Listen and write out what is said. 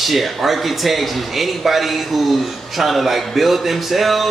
Shit, architects, just anybody who's trying to like build themselves.